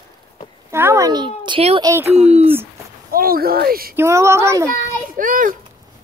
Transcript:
Now I need 2 acorns. Dude. Oh gosh. You want to walk on the?